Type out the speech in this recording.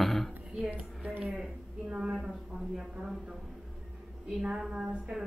Y no me respondía pronto. Y nada más que lo